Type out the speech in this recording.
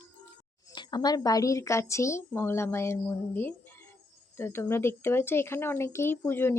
আমার বাড়ির কাছেই মংলা মায়ের মন্দির। তো তোমরা দেখতে পাচ্ছ এখানে অনেকেই পুজো।